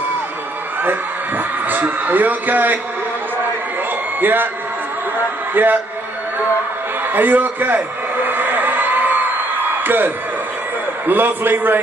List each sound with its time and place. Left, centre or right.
1.7 s speech: right
4.2 s speech: right
5.5 s a man's voice: right
7.2 s a sound: right
9.8 s speech: right